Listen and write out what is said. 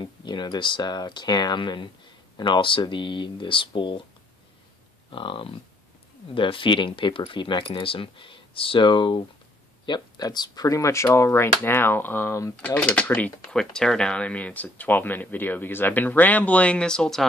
You know, this cam and also the spool, the feeding paper feed mechanism. So, yep, that's pretty much all right now. That was a pretty quick teardown. I mean, it's a 12-minute video because I've been rambling this whole time.